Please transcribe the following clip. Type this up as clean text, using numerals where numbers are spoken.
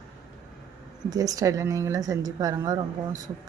இதே ஸ்டைலில் நீங்களும் செஞ்சு பாருங்கள், ரொம்பவும் சூப்பர்.